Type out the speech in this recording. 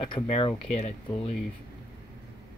A Camaro kit, I believe.